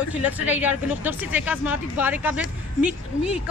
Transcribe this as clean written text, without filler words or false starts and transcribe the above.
Հոգի լցրել է իրար գլուխ, դրսից եկած մարդիկ բարեկամներ մի։